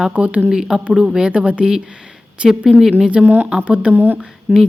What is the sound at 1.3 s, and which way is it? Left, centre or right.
Speech, right.